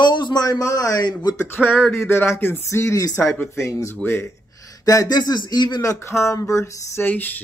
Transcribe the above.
Blows my mind with the clarity that I can see these type of things with. That this is even a conversation.